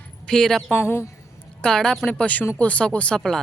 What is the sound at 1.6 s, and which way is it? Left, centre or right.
Speech, centre.